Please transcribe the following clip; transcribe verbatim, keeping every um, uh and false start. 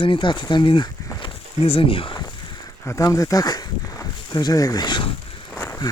Замітати, там він не замів. А там, де так, то вже як вийшло.